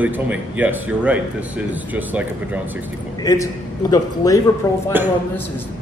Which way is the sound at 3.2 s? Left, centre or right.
Centre.